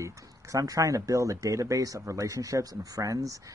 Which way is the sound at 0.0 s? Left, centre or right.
Right.